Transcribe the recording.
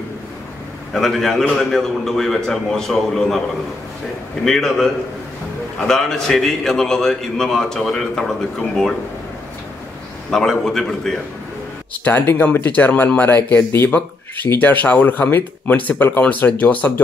എന്നിട്ട് ഞങ്ങൾ തന്നെ അത് കൊണ്ടുപോയി വെച്ചാൽ മോശമാവുമല്ലോ എന്നാണ് പറഞ്ഞത്. പക്ഷേ പിന്നീടത് അതാണ് ശരി എന്നുള്ളത് ഇന്നും ആ ചുവരെഴുത്ത് അവിടെ നിൽക്കുമ്പോൾ നമ്മളെ ബോധ്യപ്പെടുത്തുകയാണ്. Standing committee ചെയർമാൻമാരായ K Deepak, Sheeja Shahul Hameed, municipal councillor Joseph.